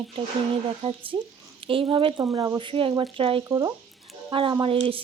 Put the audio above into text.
একটা ভেঙে দেখাচ্ছি। এইভাবে তোমরা অবশ্যই একবার ট্রাই করো। আর আমার এই